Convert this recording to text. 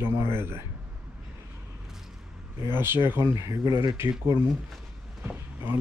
জমা হয়ে যায়। এই আছে, এখন এগুলারে ঠিক করবো। আমার।